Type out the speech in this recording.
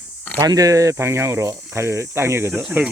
반대 방향으로 갈 땅이거든.